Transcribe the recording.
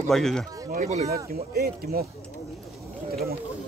Lagi ase.